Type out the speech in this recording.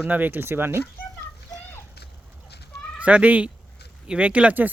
ఉన్న వెహికల్స్ ఇవన్నీ. సార్, అది ఈ వెహికల్ వచ్చేసి.